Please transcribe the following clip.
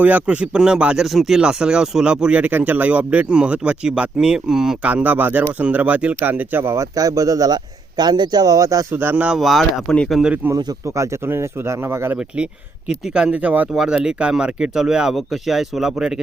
या कृषी उत्पन्न बाजार समिती लासलगाव सोलापूर या ठिकाणच्या लाईव्ह अपडेट. महत्त्वाची बातमी, कांदा बाजारभाव संदर्भातील कांद्याच्या भावात काय बदल झाला? कांद्याच्या भावात आज सुधारणा, वाढ आपण एकंदरीत म्हणू शकतो. कालच्या तुलनेने सुधारणा बघायला भेटली. किती कांद्याच्या भावात वाढ झाली, काय मार्केट चालू आहे, आवक कशी आहे सोलापूर या ठिकाणी?